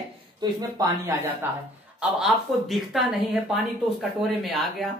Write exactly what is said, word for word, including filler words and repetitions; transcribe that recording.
तो इसमें पानी आ जाता है। अब आपको दिखता नहीं है पानी तो उस कटोरे में आ गया।